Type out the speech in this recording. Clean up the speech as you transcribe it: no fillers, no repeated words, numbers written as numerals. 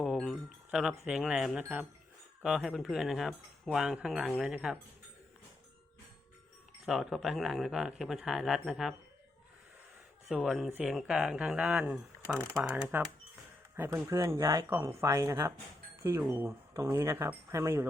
ผมสำหรับเสียงแหลมนะครับ ก็ให้เพื่อนๆนะครับ วางข้างหลังเลยนะครับ สอดเข้าไปข้างหลังแล้วก็เคเบิล tie รัดนะครับ ส่วนเสียงกลางทางด้านฝั่งขวานะครับ ให้เพื่อนๆย้ายกล่องไฟนะครับ ที่อยู่ตรงนี้นะครับ ให้มาอยู่ตรง